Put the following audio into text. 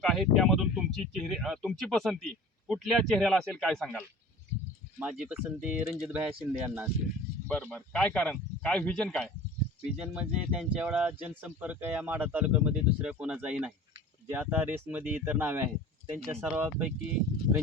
आहेत, त्यामधून तुमची पसंती कुठल्या चेहऱ्याला असेल, काय सांगाल? माझी पसंती रणजितभाई शिंदे यांना असेल. बरं बरं काय कारण, काय व्हिजन काय? विजन म्हणजे त्यांच्या एवढा जनसंपर्क या माढा तालुक्यामध्ये दुसऱ्या कोणाचाही नाही. जे आता रेसमध्ये इतर नावे आहेत त्यांच्या सर्वांपैकी.